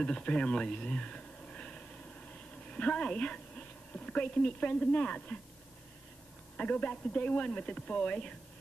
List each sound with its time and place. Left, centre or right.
0.0 s a woman's voice: centre
6.5 s speech: left